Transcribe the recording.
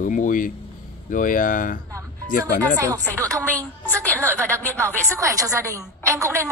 Mùi rồi diệt khuẩn rất là tốt. Hộp giấy độ thông minh, rất tiện lợi và đặc biệt bảo vệ sức khỏe cho gia đình. Em cũng nên.